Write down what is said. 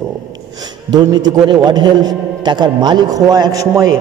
দুর্নীতি করে অঢেল টাকার মালিক হওয়া এক সময়ে।